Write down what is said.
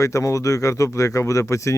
Та молодої картоплі, яка буде по ціні.